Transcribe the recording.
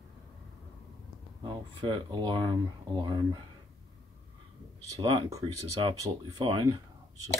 Outfit, alarm, alarm. So that increase is absolutely fine. Let's just